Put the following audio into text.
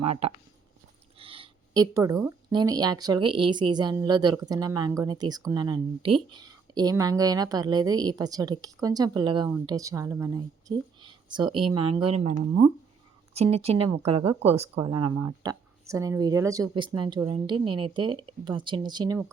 ఇప్పుడు నేను యాక్చువల్గా ఈ సీజన్లో దొరుకుతున్న మ్యాంగోని తీసుకున్నానండి. ఏ మ్యాంగో అయినా పర్లేదు, ఈ పచ్చడికి కొంచెం పుల్లగా ఉంటే చాలు మనకి. సో ఈ మ్యాంగోని మనము చిన్న చిన్న ముక్కలుగా కోసుకోవాలన్నమాట. సో నేను వీడియోలో చూపిస్తున్నాను చూడండి. నేనైతే చిన్న చిన్న ముక్కలు.